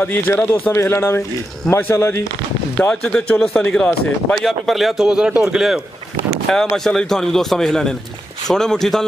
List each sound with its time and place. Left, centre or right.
0.0 s speech: left
3.0 s speech: centre
4.4 s a man's voice: centre
6.5 s a man's voice: centre